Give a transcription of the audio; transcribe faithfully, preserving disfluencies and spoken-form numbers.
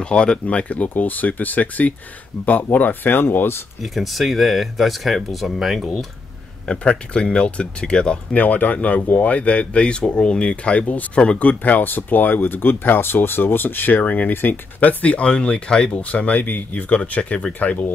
Hide it and make it look all super sexy. But what I found was, you can see there, those cables are mangled and practically melted together. Now I don't know why. These were all new cables from a good power supply with a good power source, so I wasn't sharing anything. That's the only cable, so maybe you've got to check every cable.